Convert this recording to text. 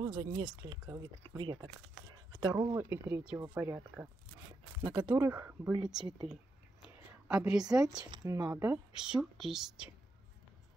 Несколько веток второго и третьего порядка, на которых были цветы. Обрезать надо всю кисть.